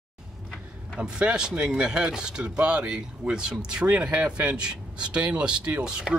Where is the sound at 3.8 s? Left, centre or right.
Right.